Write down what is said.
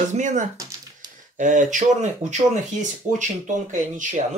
Размена. У черных есть очень тонкая ничья. Ну,